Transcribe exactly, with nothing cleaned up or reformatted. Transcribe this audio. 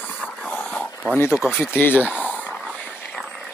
पानी तो काफ़ी तेज है।